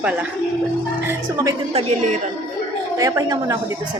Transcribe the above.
Pala. Sumakit yung tagiliran ko. Kaya pahinga muna ako dito sa